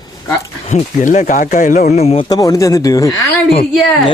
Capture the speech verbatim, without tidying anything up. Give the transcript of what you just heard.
எல்லாம் காக்கா எல்லாம் ஒன்று மொத்தமாக ஒன்று சேர்ந்துட்டு. நானும் இப்படி இருக்கியா?